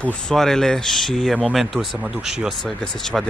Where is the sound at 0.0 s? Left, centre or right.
Centre.